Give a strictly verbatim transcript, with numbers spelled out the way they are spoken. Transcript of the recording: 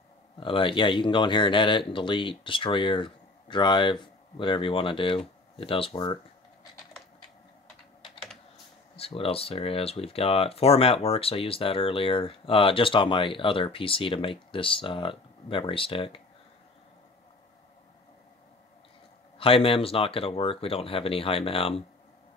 Uh, but yeah, you can go in here and edit and delete, destroy your drive, whatever you want to do. It does work. Let's see what else there is. We've got format works. I used that earlier, uh, just on my other P C to make this uh, memory stick. High mem's not gonna work. We don't have any high mem.